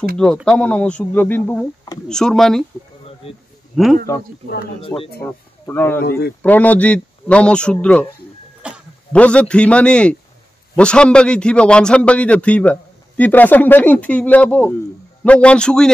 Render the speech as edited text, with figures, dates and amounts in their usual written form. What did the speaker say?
Sudro, tamo Nomo Sudro bini bumung? Surmani? Pranojit Nomo Sudro. Bo je thwimani, bo sam bagwi thwiba, wansan bagwi de thwiba? Tiprasan bagwi thwible abo. No wansugwi.